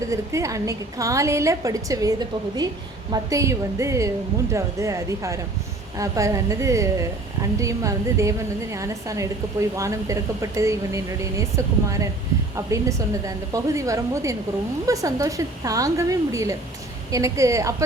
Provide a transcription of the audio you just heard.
அன்னைக்கு காலையில் படித்த வேத பகுதி மத்தேயு வந்து 3வது அதிகாரம். என்னது, அன்றியும் வந்து தேவன் வந்து ஞானஸ்தானம் எடுக்க போய் வானம் திறக்கப்பட்டது, இவன் என்னுடைய நேசகுமாரன் அப்படின்னு சொன்னது. அந்த பகுதி வரும்போது எனக்கு ரொம்ப சந்தோஷம் தாங்கவே முடியல. எனக்கு அப்போ.